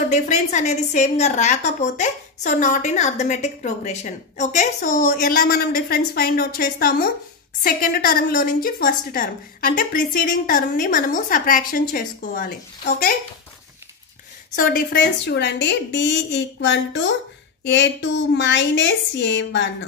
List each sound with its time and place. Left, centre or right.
0.1 s a woman's voice: left
14.5 s a woman's voice: left